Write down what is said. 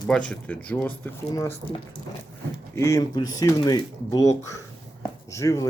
Бачите, джойстик у нас тут. І імпульсивний блок живлення.